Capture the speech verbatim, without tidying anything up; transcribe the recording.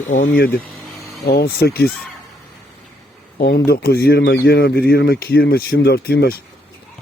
on yedi, on sekiz, on dokuz, yirmi, yirmi bir, yirmi iki, yirmi üç, yirmi dört, yirmi beş.